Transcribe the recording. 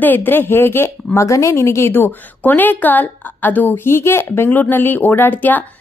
ಇದ್ರೆ ಹೇಗೆ ಮಗನೇ, ನಿನಗೆ ಇದು ಕೊನೆ ಕಾಲ್, ಅದು ಹೀಗೆ ಬೆಂಗಳೂರಿನಲ್ಲಿ ಓಡಾಡ್ತೀಯಾ?